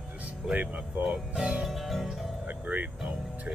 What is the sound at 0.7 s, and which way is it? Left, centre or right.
Speech, centre.